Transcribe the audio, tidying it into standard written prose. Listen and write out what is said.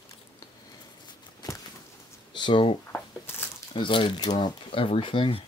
So, as I drop everything,